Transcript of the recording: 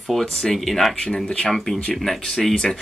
Forward to seeing in action in the Championship next season.